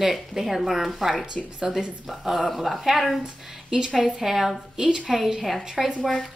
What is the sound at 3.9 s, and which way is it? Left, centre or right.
Speech, centre.